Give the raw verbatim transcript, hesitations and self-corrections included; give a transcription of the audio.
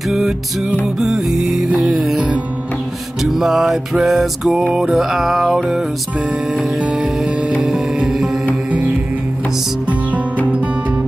Good to believe in. Do my prayers go to outer space?